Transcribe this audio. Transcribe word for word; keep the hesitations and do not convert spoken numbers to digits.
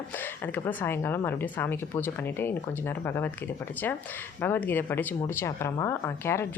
அதுக்கப்புறம் சாயங்காலம் மறுபடியும் சாமிக்கு பூஜை பண்ணிவிட்டு இன்னும் கொஞ்சம் நேரம் பகவத்கீதை படித்தேன். பகவத்கீதை படித்து முடித்த அப்புறமா கேரட்.